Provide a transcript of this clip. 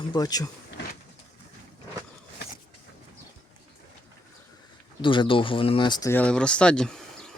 Бачу. Дуже довго вони мене стояли в розсаді.